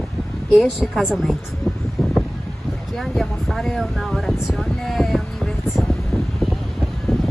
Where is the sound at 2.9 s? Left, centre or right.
Centre.